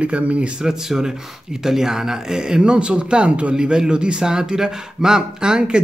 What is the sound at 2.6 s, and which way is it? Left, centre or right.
Speech, right.